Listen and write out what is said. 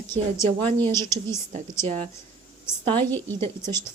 Takie działanie rzeczywiste, gdzie wstaję, idę i coś tworzę.